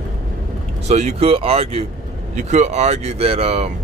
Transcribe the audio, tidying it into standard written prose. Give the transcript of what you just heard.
So you could argue that.